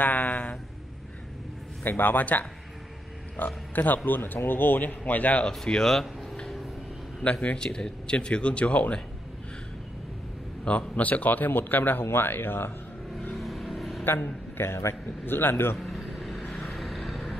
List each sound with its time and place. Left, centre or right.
0.0 s speech: left
1.9 s speech: left
5.7 s speech: centre
7.4 s speech: centre
10.6 s speech: centre
11.0 s speech: left
13.4 s vehicle: centre
14.0 s a man's voice: left
15.8 s vehicle: centre